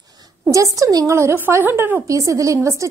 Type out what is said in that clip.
Just നിങ്ങളൊരു 500 rupees ഇതിൽ invest.